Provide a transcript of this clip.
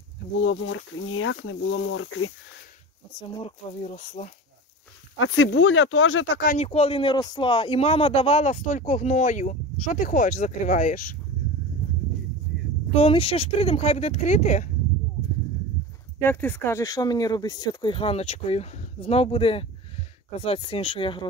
Не було моркви, ніяк не було моркви. Оце морква виросла. А цибуля теж така ніколи не росла. І мама давала стільки гною. Що ти хочеш, закриваєш? То ми ще ж прийдемо, хай буде відкрите. Як ти скажеш, що мені робити з тіткою Ганочкою? Знов буде казати син, що я гроші.